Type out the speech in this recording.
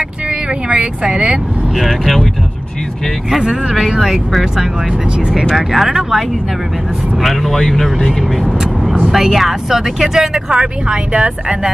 Factory. Rahim, are you excited? Yeah, I can't wait to have some cheesecake. Because this is Rahim's like first time going to the Cheesecake Factory. I don't know why he's never been. This is weird. I don't know why you've never taken me. But yeah, so the kids are in the car behind us, and then